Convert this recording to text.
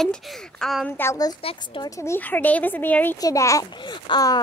That lives next door to me. Her name is Mary Jeanette.